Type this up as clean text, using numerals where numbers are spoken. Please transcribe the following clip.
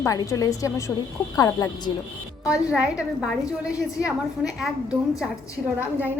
বাড়ি চলে এসেছি, আমার শরীর খুব খারাপ লাগছিল। অল রাইট, আমি বাড়ি চলে এসেছি। আমার ফোনে একদম চার্জ ছিল না, আমি জানি না।